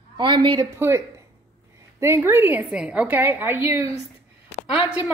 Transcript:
On me to put the ingredients in, okay? I used Aunt Jemima.